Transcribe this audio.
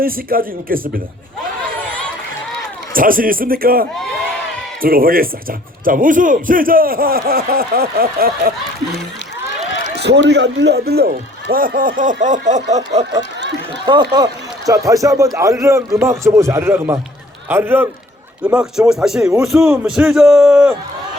1시까지 웃겠습니다. 자신 있습니까? 두고 보겠어. 자, 웃음 시작. 소리가 안 들려, 안 들려. 자, 다시 한번 아리랑 음악 줘보세요. 아리랑 음악. 아리랑 음악 줘보세요. 다시 웃음 시작.